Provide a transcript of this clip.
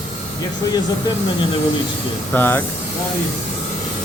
Якщо є затемнення невеличке, Так. далі.